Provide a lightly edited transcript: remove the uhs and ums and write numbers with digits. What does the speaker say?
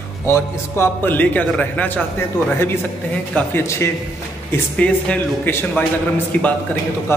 और इसको आप लेके अगर रहना चाहते हैं तो रह भी सकते हैं। काफ़ी अच्छे स्पेस है। लोकेशन वाइज अगर हम इसकी बात करेंगे तो।